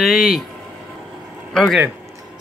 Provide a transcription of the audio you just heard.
Okay.